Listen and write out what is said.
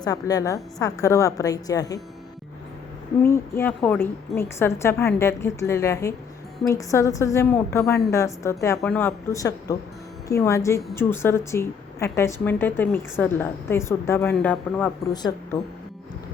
आपल्याला साखर वापरायची आहे. मी या फोडी मिक्सरच्या भांड्यात घेतलेल्या आहे. मिक्सरचं जे मोठं भांडं असतं ते आपण वापरू शकतो किंवा जे ज्युसरची अटॅचमेंट आहे ते मिक्सरला, ते सुद्धा भांडं आपण वापरू शकतो.